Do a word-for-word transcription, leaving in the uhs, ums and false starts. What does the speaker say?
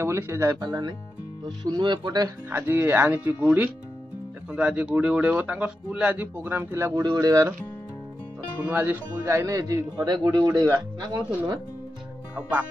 ବୋଲି ସେ ଯାଇପାରିଲାନି। ତ ସୁନୁ ଏପଟେ ଆଜି ଆଣିଛି ଗୁଡ଼ି। ଦେଖନ୍ତୁ, ଆଜି ଗୁଡ଼ି ଉଡ଼େଇବ। ତାଙ୍କ ସ୍କୁଲରେ ଆଜି ପ୍ରୋଗ୍ରାମ ଥିଲା ଗୁଡ଼ି ଉଡ଼େଇବାର। ତ ସୁନୁ ଆଜି ସ୍କୁଲ ଯାଇନି, ଆଜି ଘରେ ଗୁଡ଼ି ଉଡ଼େଇବା ନା କ'ଣ ସୁନୁ? ଆଉ ବାପା।